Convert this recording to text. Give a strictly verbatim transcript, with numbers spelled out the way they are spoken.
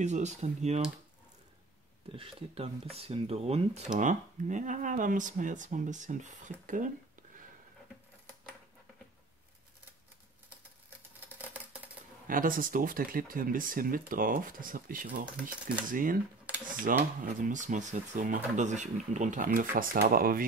Wieso ist denn hier... Der steht da ein bisschen drunter. Ja, da müssen wir jetzt mal ein bisschen frickeln. Ja, das ist doof, der klebt hier ein bisschen mit drauf. Das habe ich aber auch nicht gesehen. So, also müssen wir es jetzt so machen, dass ich unten drunter angefasst habe. Aber wie